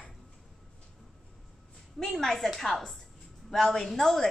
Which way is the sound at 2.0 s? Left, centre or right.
Centre.